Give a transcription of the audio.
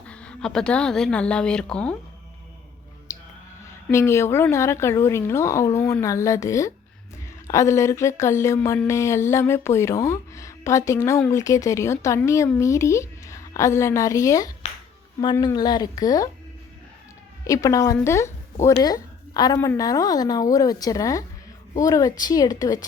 அப்போ தான் அது நல்லாவே இருக்கும். நீங்கள் எவ்வளோ நேரம் கழுவுறீங்களோ அவ்வளோ நல்லது. அதில் இருக்கிற கல் மண் எல்லாமே போயிடும். பார்த்திங்கன்னா உங்களுக்கே தெரியும், தண்ணியை மீறி அதில் நிறைய மண்ணுங்களாம் இருக்குது. இப்போ நான் வந்து ஒரு அரை மணி நேரம் அதை நான் ஊற வச்சிடுறேன். ஊற வச்சு எடுத்து வச்சு.